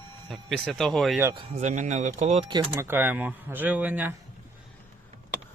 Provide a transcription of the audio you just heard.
Так, після того, як замінили колодки, вмикаємо живлення.